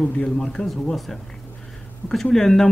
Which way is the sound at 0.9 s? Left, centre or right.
Centre.